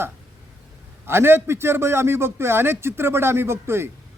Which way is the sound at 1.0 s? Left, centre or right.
Right.